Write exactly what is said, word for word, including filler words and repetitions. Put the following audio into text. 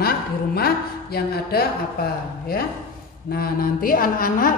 Di rumah yang ada apa ya. Nah, nanti anak-anak.